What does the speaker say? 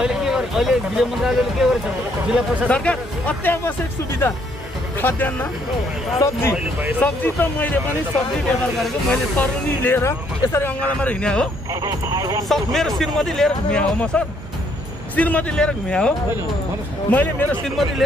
अहिले के गरे? अहिले गृह मन्त्रालयले के गरेछ? जिल्ला प्रशासन सरकार अत्यावश्यक सुविधा खाद्यान्न, सब्जी त मैले पनि सब्जी व्यापार गरेको, मैले तरुनी लिएर यसरी अँगालोमा हिँड्या हो, सब मेरो श्रीमती लिएर घुम्या हो म सर, श्रीमती लिएर घुम्या हो मैले, मेरो श्रीमती।